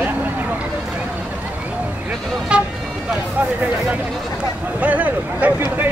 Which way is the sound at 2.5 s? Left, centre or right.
Centre.